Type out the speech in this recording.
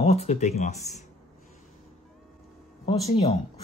を作っていきます。このシニヨン、